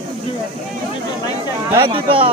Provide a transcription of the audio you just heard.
Jai Deepa.